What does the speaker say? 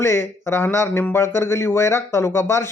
राहणार निंबाळकर गली, वैराग, तालुका बार्शी.